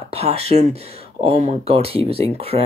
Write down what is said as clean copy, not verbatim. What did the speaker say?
Passion. Oh my god, he was incredible.